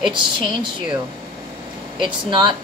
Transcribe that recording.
It's changed you. It's not